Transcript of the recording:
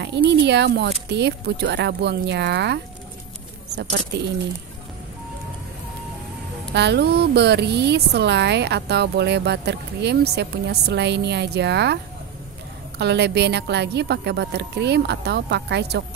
Ini dia motif pucuk rabuangnya seperti ini. Lalu beri selai atau boleh buttercream. Saya punya selai ini aja. Kalau lebih enak lagi pakai buttercream atau pakai coklat.